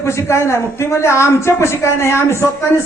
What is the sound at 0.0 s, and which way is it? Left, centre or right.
Speech, left.